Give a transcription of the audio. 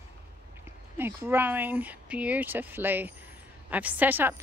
They're growing beautifully. I've set up